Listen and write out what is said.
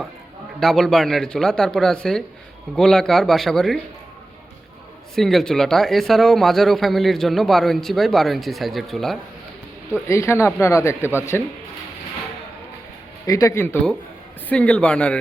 Double বার্নারের চুলা। তারপরে আছে গোলাকার বাসাবাড়ির সিঙ্গেল চুলাটা। এছাড়াও মাজারো ফ্যামিলির জন্য 12 ইঞ্চি বাই 12 ইঞ্চি সাইজের চুলা। তো এইখানে আপনারা দেখতে পাচ্ছেন, এইটা কিন্তু সিঙ্গেল বার্নারের।